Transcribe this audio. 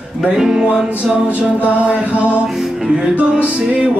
命運就像大廈，如都市。